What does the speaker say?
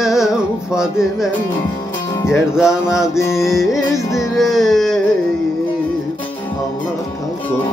Fadimem, gerdana dizdireyim, Allah'tan kork.